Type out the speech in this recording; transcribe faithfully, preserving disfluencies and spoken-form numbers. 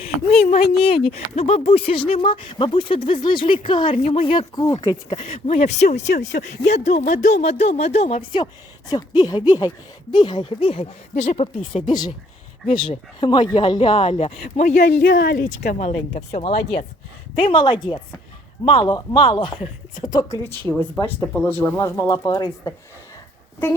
Мій манені, ну бабусі ж нема, бабусю відвезли ж в лікарню, моя кукочка, моя, все, все, все, я дома, дома, дома, дома, все, все, бігай, бігай, бігай, бігай, біжи попісяй, біжи, біжи. Моя ляля, моя лялечка маленька, все, молодець, ти молодець. Мало, мало, зато ключі, ось, бачите, положила, вона ж мала погризти. Ти.